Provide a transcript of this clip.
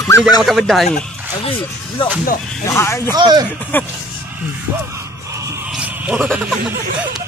Ni jangan makan bedah ni. Abi, blok.